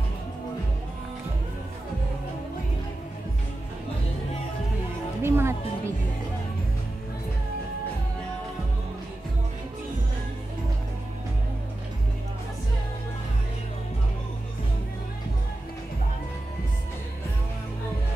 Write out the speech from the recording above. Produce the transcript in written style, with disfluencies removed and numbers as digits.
Ayan, may mga TV dito.